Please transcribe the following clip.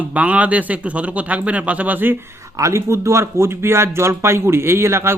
বাংলাদেশ একটু সতর্ক থাকবেন। এর পাশাপাশি আলিপুরদুয়ার, কোচবিহার, জলপাইগুড়ি এই এলাকা।